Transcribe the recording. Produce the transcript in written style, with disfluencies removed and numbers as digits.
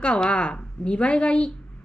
は見栄えがいい。